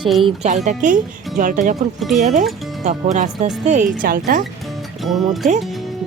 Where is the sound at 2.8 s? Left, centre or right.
Right.